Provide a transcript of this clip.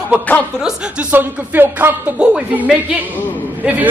With comforters, just so you can feel comfortable if he make it. If he